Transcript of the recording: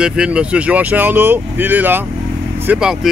Joachim Arnaud, il est là. C'est parti.